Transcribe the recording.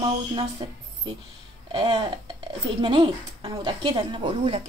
موت نفسك في ادمانات. أنا متأكدة ان أنا بقوله لك.